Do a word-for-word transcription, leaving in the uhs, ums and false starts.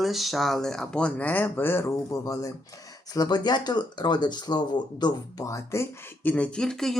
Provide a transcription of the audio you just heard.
Лишали або не вирубували. Слово "дятел" родич слову "довбати", і не тільки.